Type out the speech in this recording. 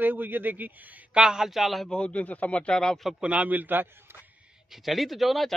रहे भैया, देखी का हाल चाल है, बहुत दिन से समाचार आप सबको ना मिलता है। खिचड़ी तो जौन है।